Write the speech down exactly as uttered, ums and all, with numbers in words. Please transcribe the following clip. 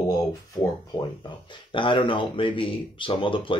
oh four point oh. Now, I don't know, maybe some other place.